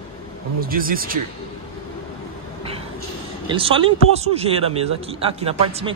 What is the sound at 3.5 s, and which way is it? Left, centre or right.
Speech, centre.